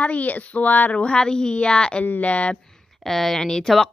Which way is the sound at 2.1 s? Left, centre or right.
Left.